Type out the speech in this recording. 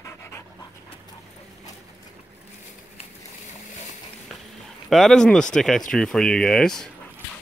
That isn't the stick I threw for you guys.